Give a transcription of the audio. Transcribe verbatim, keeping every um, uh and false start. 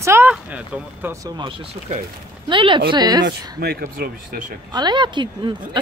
Co? Nie, to, to co masz, jest okej. Najlepsze Ale jest. Powinnaś make-up zrobić też jakiś. Ale jaki?